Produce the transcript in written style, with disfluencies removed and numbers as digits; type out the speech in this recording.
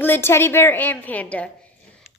Teddy bear and panda.